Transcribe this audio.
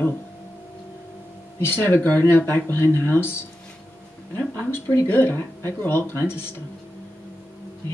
I used to have a garden out back behind the house. And I was pretty good. I grew all kinds of stuff. We